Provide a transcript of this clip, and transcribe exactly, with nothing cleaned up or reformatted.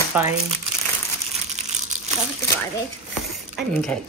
Fine. I'll put the garbage. Okay.